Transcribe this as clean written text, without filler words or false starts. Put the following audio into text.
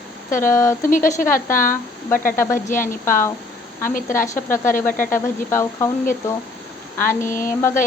तर तुम्ही कसे खाता बटाटा भजी आणि पाव? आम्ही तर अशा प्रकारे बटाटा भजी पाव खाऊन घेतो. आणि मग.